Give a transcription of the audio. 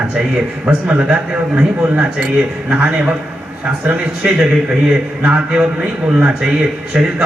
चाहिए, भस्म लगाते वक्त नहीं बोलना चाहिए, नहाने वक्त शास्त्र में 6 जगह कही है, नहाते वक्त नहीं बोलना चाहिए, शरीर का।